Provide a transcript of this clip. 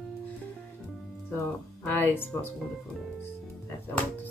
So it smells wonderful, guys. That's I want to.